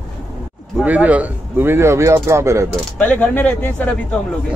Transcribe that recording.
दुबे जी, अभी आप कहाँ पे रहते हो? पहले घर में रहते हैं सर, अभी तो हम लोग।